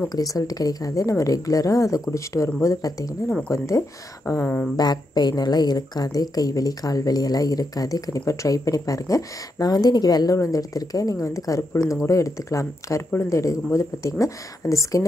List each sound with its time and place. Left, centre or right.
0.1 s a woman's voice: left
4.7 s a woman's voice: left